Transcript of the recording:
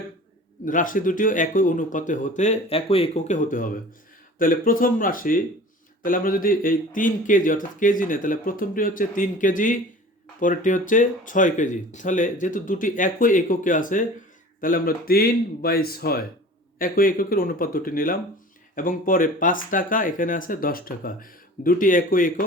রাশি দুটিও একই অনুপাতে হতে, একই এককে হতে হবে। তাহলে প্রথম রাশি, তাহলে আমরা যদি এই 3 কেজি অর্থাৎ কেজি নেই, তাহলে প্রথমটি হচ্ছে 3 কেজি, পরেরটি হচ্ছে 6 কেজি। তাহলে যেহেতু দুটি একই এককে আছে, তাহলে আমরা 3/6 একই এককের অনুপাত দুটি নিলাম এবং পরে 5 টাকা, এখানে আছে 10 টাকা, দুটি একই একক।